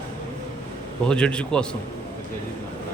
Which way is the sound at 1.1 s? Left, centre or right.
Centre.